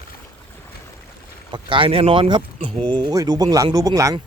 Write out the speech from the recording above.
ปลากายแน่นอนครับโอ้โหดูเบื้องหลังดูเบื้องหลัง